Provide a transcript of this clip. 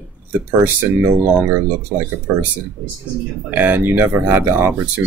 The person no longer looked like a person, and you never had the opportunity.